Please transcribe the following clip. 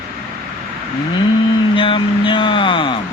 Ням-ням.